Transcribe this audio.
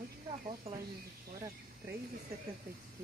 De carroça lá em Juiz de Fora, R$ 3,75.